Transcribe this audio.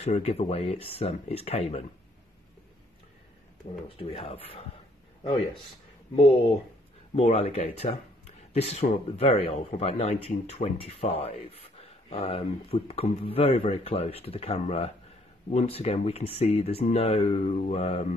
Are a giveaway, it's caiman. What else do we have? Oh yes, more alligator. This is from very old, from about 1925. We've come very, very close to the camera. Once again, we can see there's no